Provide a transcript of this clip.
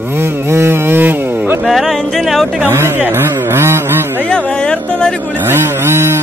मेरा engine out complete है भैया, വിയർത്തമാതിരി കുളിച്ച്.